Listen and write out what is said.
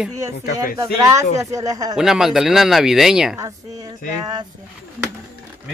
Sí, es cierto, gracias. Yo les Una magdalena navideña. Así es, sí. Gracias.